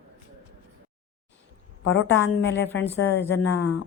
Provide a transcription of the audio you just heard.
ಪರೋಟ ಅಂದಮೇಲೆ ಫ್ರೆಂಡ್ಸ್, ಇದನ್ನು.